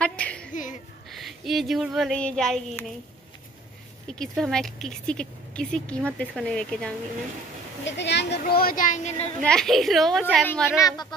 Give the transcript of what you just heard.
हट, ये झूठ बोले, ये जाएगी नहीं। ये किस पे मैं किसी कीमत पे इसको नहीं लेके जाऊंगी मैं। लेके जाएंगे, रोज आएंगे ना। नहीं, रोज है मरो। पापा।